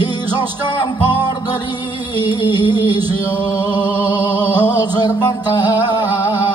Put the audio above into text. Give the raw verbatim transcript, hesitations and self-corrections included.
Sos campos d'Elisios.